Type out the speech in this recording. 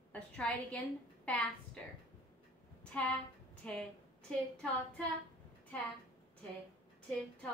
Let's try it again faster. Ta, te, ti, ta, ta, ta, te, ti, ta.